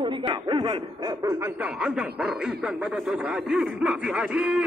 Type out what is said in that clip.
Unggul Rebul ancang-ancang berikan pada Jos Hadi, masih Hadi.